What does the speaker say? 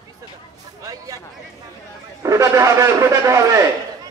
ফুটাতে হবে, ফুটাতে হবে।